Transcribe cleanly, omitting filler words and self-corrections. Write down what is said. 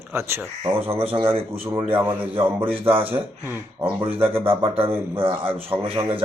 আচ্ছা। তখন সঙ্গে সঙ্গে আমি কুশমন্ডি আমাদের যে অম্বরীশ দা আছে, অম্বরীশ দাকে ব্যাপারটা আমি সঙ্গে সঙ্গে।